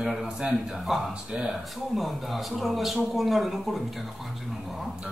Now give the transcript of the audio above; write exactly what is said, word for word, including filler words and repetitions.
られませんみたいな感じで。そうなんだ。それが証拠になる残るみたいな感じなのかな。